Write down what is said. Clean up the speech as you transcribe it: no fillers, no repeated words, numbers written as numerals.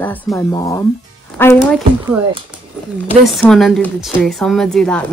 That's my mom. I know I can put this one under the tree, so I'm gonna do that.